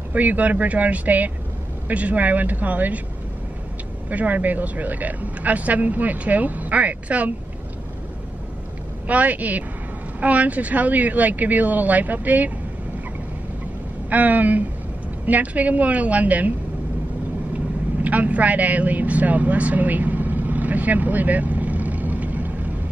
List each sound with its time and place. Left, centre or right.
0.1 s speech: right
4.1 s speech: right
9.0 s speech: right
14.1 s speech: right
18.0 s vehicle: right